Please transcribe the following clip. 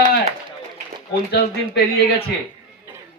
50 দিন পেরিয়ে গেছে।